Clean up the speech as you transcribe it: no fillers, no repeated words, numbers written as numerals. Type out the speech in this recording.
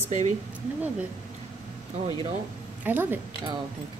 Baby? I love it. Oh, you don't? I love it. Oh, okay.